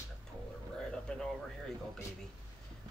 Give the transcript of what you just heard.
Pull it right up and over. Here you go, baby.